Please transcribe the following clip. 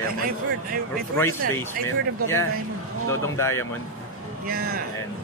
I've heard Roy's of that. Basement. I've heard of Dodong Diamond. Oh. Dodong Diamond. Yeah. And